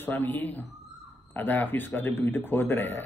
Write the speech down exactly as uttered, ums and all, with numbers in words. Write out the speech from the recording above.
ಸ್ವಾಮಿ, ಅದ ಆಫೀಸ್ಗೆ ಅದು ಇದಕ್ಕೆ ಹೋದರೆ.